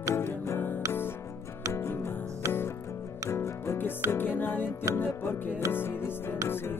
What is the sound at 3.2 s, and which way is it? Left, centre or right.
Music, left.